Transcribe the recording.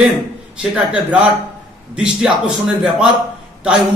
সেটা একটা বিরাট দৃষ্টি আকর্ষণের ব্যাপার। তাই।